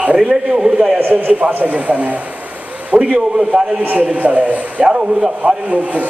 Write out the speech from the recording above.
Relative ಹುಡುಗ SLC pass ಆಗಿರ್ತಾನೆ, ಹುಡುಗಿ ಒಬ್ಳು ಕಾಲೇಜಿಗೆ ಸೇರಿರ್ತಾಳೆ, ಯಾರೋ ಹುಡುಗ ಫಾರಿನ್ ಹೋಗ್ತಿರ್ತಾನೆ.